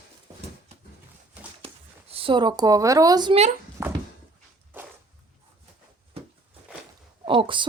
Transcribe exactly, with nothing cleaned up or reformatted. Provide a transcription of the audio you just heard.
Сороковий розмір. Оксфорд.